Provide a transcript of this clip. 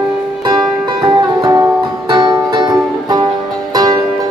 (no speech)